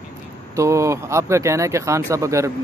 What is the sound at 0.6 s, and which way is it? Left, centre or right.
Speech, centre.